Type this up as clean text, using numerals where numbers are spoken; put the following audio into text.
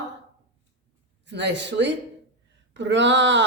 Знайшли? Правильно.